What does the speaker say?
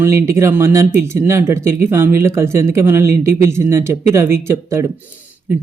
ఇంటికి రమ్మందని పిలిచింది అంటాడు. తిరిగి ఫ్యామిలీలో కలిసేందుకే మనల్ని ఇంటికి పిలిచింది అని చెప్పి రవికి చెప్తాడు.